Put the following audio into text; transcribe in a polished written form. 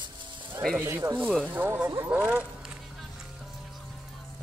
Oui, mais du coup.